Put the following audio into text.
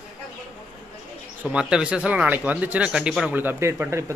So மற்ற விஷயம்லாம் நாளைக்கு வந்துச்சுன்னா கண்டிப்பாக நான் உங்களுக்கு அப்டேட் பண்ணுறேன். இப்போ.